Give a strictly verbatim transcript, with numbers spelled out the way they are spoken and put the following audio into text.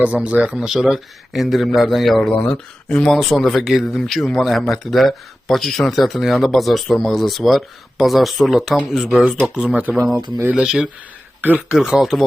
Mağazamıza yaxınlaşaraq endirimlərdən yararlanın. Ünvanı son dəfə qeyd edim ki, ünvan Əhmədlidə Bakı Kino Teatrının yanında Bazar Store mağazası var. Bazar Store'la tam üzbəüz doqquzuncu mərtəbənin altında yerləşir. qırx qırx altı və.